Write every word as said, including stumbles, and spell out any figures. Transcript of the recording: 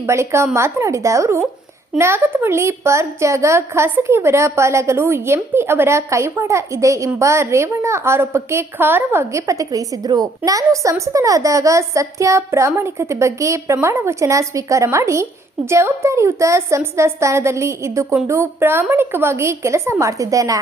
ಬಳಿಕ ಮಾತನಾಡಿದ ಅವರು, ನಾಗತಿಹಳ್ಳಿ ಪಾರ್ಕ್ ಜಾಗ ಖಾಸಗಿಯವರ ಪಾಲಾಗಲು ಎಂಪಿ ಅವರ ಕೈವಾಡ ಇದೆ ಎಂಬ ರೇವಣ್ಣ ಆರೋಪಕ್ಕೆ ಖಾರವಾಗಿ ಪ್ರತಿಕ್ರಿಯಿಸಿದರು. ನಾನು ಸಂಸದನಾದಾಗ ಸತ್ಯ, ಪ್ರಾಮಾಣಿಕತೆ ಬಗ್ಗೆ ಪ್ರಮಾಣ ವಚನ ಸ್ವೀಕಾರ ಮಾಡಿ ಜವಾಬ್ದಾರಿಯುತ ಸಂಸದ ಸ್ಥಾನದಲ್ಲಿ ಇದ್ದುಕೊಂಡು ಪ್ರಾಮಾಣಿಕವಾಗಿ ಕೆಲಸ ಮಾಡ್ತಿದ್ದೇನೆ.